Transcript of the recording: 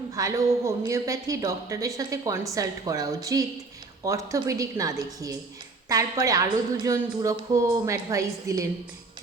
ভালো হোমিওপ্যাথি ডক্টরের সাথে কনসাল্ট করা উচিত, অর্থোপেডিক না দেখিয়ে। তারপরে আরও দুজন দুরকম অ্যাডভাইস দিলেন।